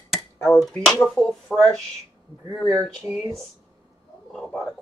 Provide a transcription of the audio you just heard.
Our beautiful fresh Gruyere cheese. Oh, about a